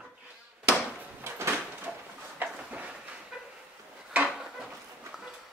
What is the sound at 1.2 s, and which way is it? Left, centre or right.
Door, right.